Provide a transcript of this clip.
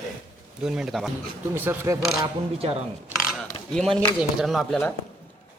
2 मिनिटं थांबा. तुम्ही सबस्क्राईब करा, आपण विचारा. विमान घ्यायचं आहे मित्रांनो आपल्याला.